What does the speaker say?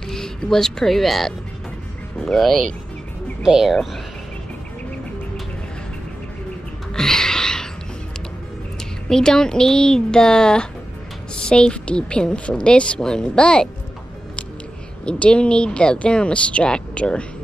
It was pretty bad. Right there. We don't need the safety pin for this one, but we do need the venom extractor.